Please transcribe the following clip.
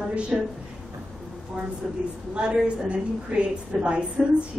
Lettership, forms of these letters, and then he creates devices.